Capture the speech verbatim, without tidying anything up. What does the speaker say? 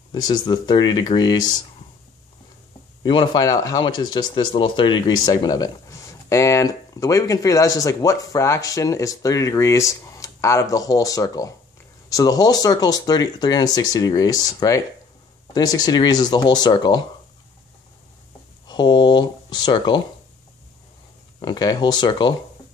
This is the thirty degrees. We want to find out how much is just this little thirty degree segment of it. And the way we can figure that is just like what fraction is thirty degrees out of the whole circle. So the whole circle is thirty, three hundred sixty degrees, right? three hundred sixty degrees is the whole circle. Whole circle. Okay, whole circle.